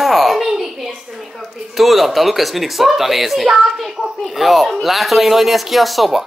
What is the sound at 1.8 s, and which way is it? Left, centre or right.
Speech, centre.